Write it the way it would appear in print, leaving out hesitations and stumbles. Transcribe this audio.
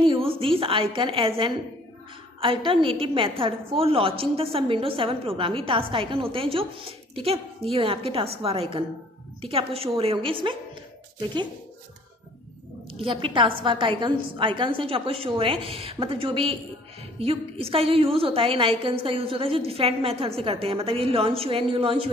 Use this icon as an alternative method for launching the some Windows 7 program. ये task icon होते हैं जो, ठीक है, ये है आपके task bar icon, ठीक है, आपको शो हो रहे होंगे इसमें। देखिए ये आपके टास्क बार का आइकन्स हैं जो आपको शो हो रहे हैं। मतलब जो भी इसका जो यूज़ होता है, इन आइकन्स का यूज़ होता है जो डिफरेंट मेथड से करते हैं। मतलब ये लॉन्च हुए, न्यू लॉन्च हुए।